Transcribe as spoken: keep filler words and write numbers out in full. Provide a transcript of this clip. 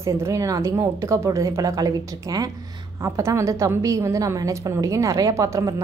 சேர்ந்துடும். ஏன்னா நான் அதிகமாக ஒட்டுக்கா போடுறது இப்போல்லாம் கழுவிட்டுருக்கேன். அப்போ தான் வந்து தம்பி வந்து நான் மேனேஜ் பண்ண முடியும். நிறையா பாத்திரம் இருந்தால்.